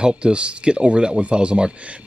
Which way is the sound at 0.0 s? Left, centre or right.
Right.